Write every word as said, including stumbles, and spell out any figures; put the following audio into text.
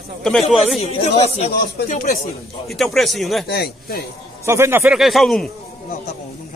Também é tua ali? E tem um precinho. Tem um precinho. E tem um precinho, né? Tem. Tem. Só vende na feira que é só o número. Não, tá bom.